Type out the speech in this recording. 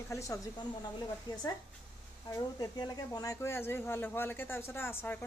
খালি চব্জিকণ বনাবলৈ বাকী আছে। আৰু তেতিয়ালৈকে বনাই কৰি আজৰি হোৱালৈকে তাৰপিছত আচাৰকণ।